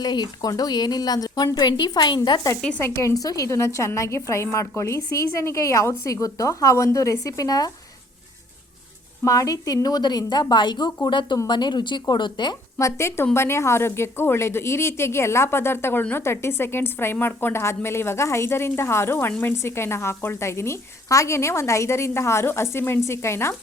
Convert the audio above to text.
ಇಟ್ಕೊಂಡು ಏನಿಲ್ಲ ಅಂದ್ರೆ ಒಂದು 25ಇಂದ 30 ಸೆಕೆಂಡ್ಸು ಇದನ್ನು ಚೆನ್ನಾಗಿ ಫ್ರೈ ಮಾಡ್ಕೊಳ್ಳಿ. ಸೀಸನಿಗೆ ಯಾವ್ದು ಸಿಗುತ್ತೋ ಆ ಒಂದು ರೆಸಿಪಿನ ಮಾಡಿ ತಿನ್ನುವುದರಿಂದ ಬಾಯಿಗೂ ಕೂಡ ತುಂಬಾ ರುಚಿ ಕೊಡುತ್ತೆ ಮತ್ತು ತುಂಬಾ ಆರೋಗ್ಯಕ್ಕೂ ಒಳ್ಳೆಯದು. ಈ ರೀತಿಯಾಗಿ ಎಲ್ಲ ಪದಾರ್ಥಗಳನ್ನು 30 ಸೆಕೆಂಡ್ಸ್ ಫ್ರೈ ಮಾಡ್ಕೊಂಡು ಆದಮೇಲೆ ಇವಾಗ 5ರಿಂದ 6 ಒಣಮೆಣ್ಸಿಕಾಯಿನ ಹಾಕ್ಕೊಳ್ತಾ ಇದ್ದೀನಿ. ಹಾಗೆಯೇ ಒಂದು 5ರಿಂದ 6 ಹಸಿಮೆಣ್ಸಿಕಾಯಿನ.